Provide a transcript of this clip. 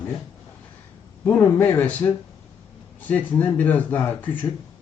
Bunun meyvesi zeytinden biraz daha küçük.